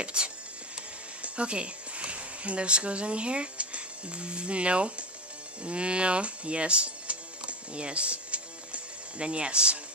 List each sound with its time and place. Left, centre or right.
0.0 s music: right
1.2 s speech: right
5.6 s music: right